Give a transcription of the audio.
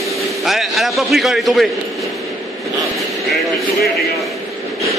Elle a pas pris quand elle est tombée. Elle fait sourire, les gars.